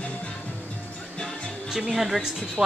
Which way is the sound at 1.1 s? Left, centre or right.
Centre.